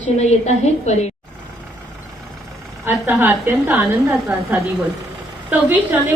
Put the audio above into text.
येत आहेत परेड. आजचा हा अत्यंत आनंदाचा असा दिवस, 26 जानेवारी.